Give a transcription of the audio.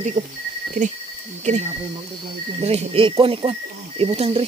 Kini. Kini. Diri, ikuan, ikuan. Ibutang diri.